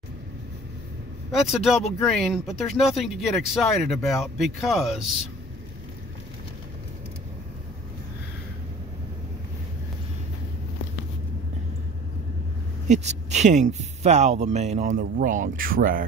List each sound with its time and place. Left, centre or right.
1.5 s speech: centre
12.8 s speech: right